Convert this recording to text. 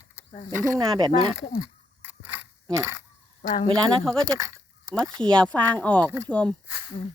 เป็นทุ่งนาแบบเนี้ย เนี่ย เวลานั้นเขาก็จะมาเขี่ยฟางออกคุณผู้ชม